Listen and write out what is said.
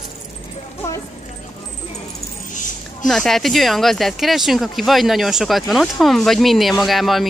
Na, tehát egy olyan gazdát keresünk, aki vagy nagyon sokat van otthon, vagy minél magával.